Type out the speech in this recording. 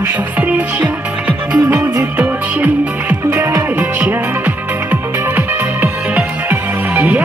Наша встреча будет очень горяча. Я